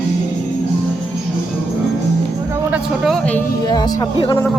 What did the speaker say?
ওটা ছোট, এই বিবেকানন্দ।